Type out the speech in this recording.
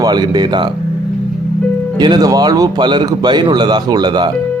வாழ்கின்றேனா? எனது வாழ்வு பலருக்கு பயனுள்ளதாக உள்ளதா?